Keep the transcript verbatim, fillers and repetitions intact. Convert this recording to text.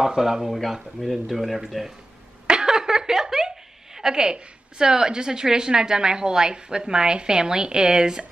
Chocolate out when we got them. We didn't do it every day. Really? Okay, so just a tradition I've done my whole life with my family is